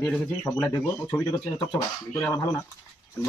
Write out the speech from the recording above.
দিয়ে রেখেছি, সবগুলা দেখবো। ও ছবিটা তো চকচকা, ভিতরে আবার ভালো না।